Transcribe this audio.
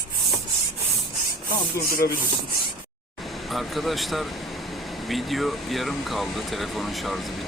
Tamam, durdurabilirsin. Arkadaşlar, video yarım kaldı. Telefonun şarjı bitti.